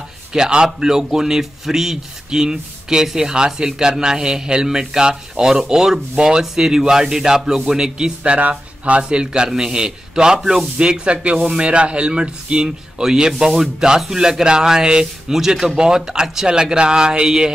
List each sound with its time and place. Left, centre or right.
0.3 s a man's voice: centre